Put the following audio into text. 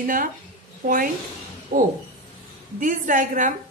In a point O. This diagram.